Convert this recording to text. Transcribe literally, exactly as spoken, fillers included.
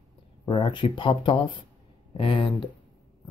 or actually popped off, and